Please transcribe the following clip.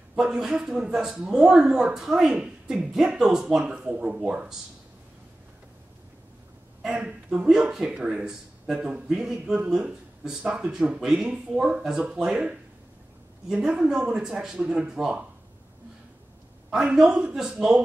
But you have to invest more and more time to get those wonderful rewards. And the real kicker is that the really good loot, the stuff that you're waiting for as a player, you never know when it's actually going to drop. I know that this low